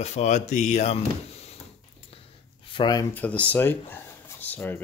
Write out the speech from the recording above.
Modified the frame for the seat. Sorry.